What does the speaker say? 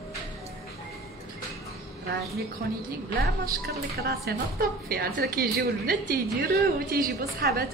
راه ال microneedling بلا ما نشكر لك راسي، أنا top فيه. عرفتي كيجيو البنات تيديروا وتيجيبوا صحابات.